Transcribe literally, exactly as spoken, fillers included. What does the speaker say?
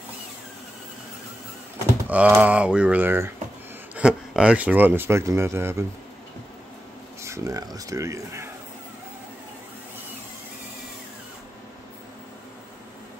Ah, we were there. I actually wasn't expecting that to happen. So now let's do it again.